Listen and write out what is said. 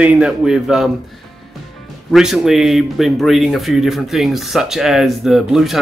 That we've recently been breeding a few different things, such as the